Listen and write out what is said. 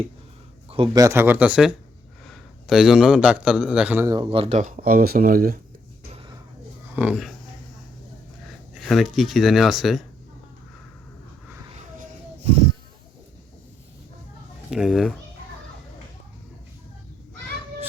খুব ব্যথা করতেছে, তাই জন্য ডাক্তার দেখানো ঘরটা অবসান হয়ে যায়। এখানে কি কি জানি আছে। এই যে।